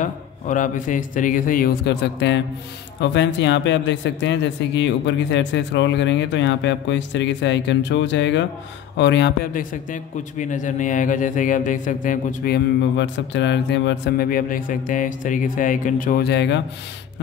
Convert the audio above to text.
और आप इसे इस तरीके से यूज़ कर सकते हैं। और फ्रेंड्स यहाँ पे आप देख सकते हैं जैसे कि ऊपर की साइड से स्क्रॉल करेंगे तो यहाँ पे आपको इस तरीके से आइकन शो हो जाएगा। और यहाँ पे आप देख सकते हैं कुछ भी नज़र नहीं आएगा। जैसे कि आप देख सकते हैं कुछ भी हम व्हाट्सअप चला लेते हैं, व्हाट्सअप में भी आप देख सकते हैं इस तरीके से आइकन शो हो जाएगा।